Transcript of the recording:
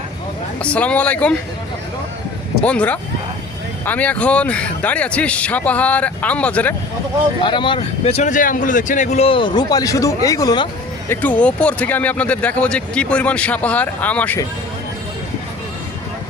আসসালামু আলাইকুম বন্ধুরা, আমি এখন দাঁড়িয়ে আছি সাপাহার আম বাজারে। আর আমার পেছনে যে আমগুলো দেখছেন এগুলো রূপালি, শুধু এইগুলো না, একটু ওপর থেকে আমি আপনাদের দেখাবো যে কি পরিমাণ সাপাহার আম আসে।